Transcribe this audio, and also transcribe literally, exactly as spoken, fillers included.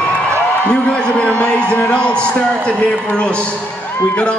You guys have been amazing. It all started here for us. We got on.